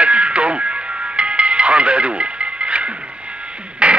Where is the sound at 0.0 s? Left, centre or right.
Right.